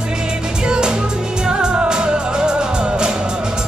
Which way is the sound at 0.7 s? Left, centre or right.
Right.